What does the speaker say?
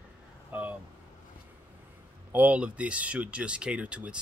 All of this should just cater to